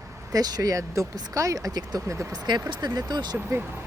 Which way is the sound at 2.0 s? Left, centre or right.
Right.